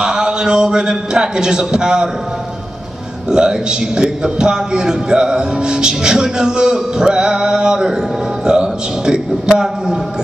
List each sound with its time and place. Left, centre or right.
0.0 s a man's voice: centre
3.3 s a man's voice: centre